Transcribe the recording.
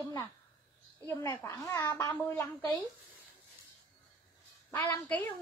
Nè. Cái zoom này khoảng 35 kg. 35 kg luôn.